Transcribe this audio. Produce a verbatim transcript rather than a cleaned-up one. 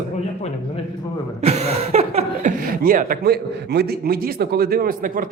Ну, я поняв, мене підловили. Ні, так ми, ми, ди- ми дійсно, коли дивимося на квартиру.